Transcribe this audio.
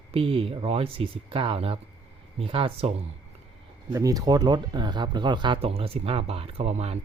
149 นะครับ มีค่าส่ง และมีโค้ดลดนะครับ แล้วก็ค่าส่งละ15 บาทก็ประมาณ